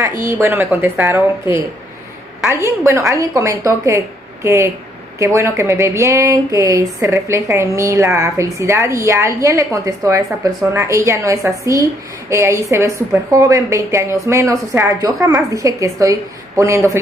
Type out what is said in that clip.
Y bueno, me contestaron que alguien comentó que bueno que me ve bien, que se refleja en mí la felicidad, y alguien le contestó a esa persona: ella no es así, ahí se ve súper joven, 20 años menos. O sea, yo jamás dije que estoy poniendo.